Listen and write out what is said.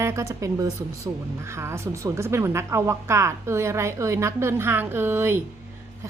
กก็จะเป็นเบอร์ 00 นะคะ 00 ก็จะเป็นเหมือนนักอวกาศเอยอะไรเอยนักเดินทางเอย